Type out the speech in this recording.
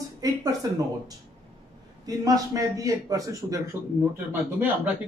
8% note, 3 মাস মেয়াদি 8% সুদের নোটের মাধ্যমে আমরা কি